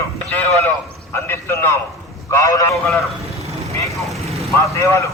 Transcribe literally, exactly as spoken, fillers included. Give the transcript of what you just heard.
చేరువలో అందిస్తున్నాము. కావున గలరు మీకు మా సేవలు.